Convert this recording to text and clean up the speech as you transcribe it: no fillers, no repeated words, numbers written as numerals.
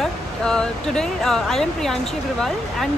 Today I am Priyanshi Agrawal and